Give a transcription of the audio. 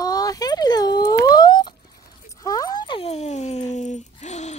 Oh, hello. Hi.